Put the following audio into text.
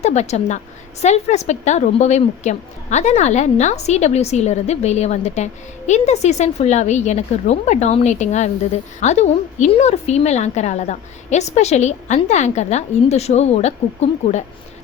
பட்சம்தான். Self respect தான் ரொம்பவே முக்கியம். அதனால் நான் சிடபிள்யூசியிலிருந்து வெளியே வந்துட்டேன். இந்த சீசன் ஃபுல்லாகவே எனக்கு ரொம்ப டாமினேட்டிங்காக இருந்தது. அதுவும் இன்னொரு ஃபீமேல் ஆங்கரால தான். எஸ்பெஷலி அந்த ஆங்கர் தான் இந்த ஷோவோட குக்கும் கூட.